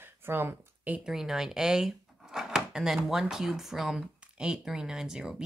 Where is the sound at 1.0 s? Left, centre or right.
Centre.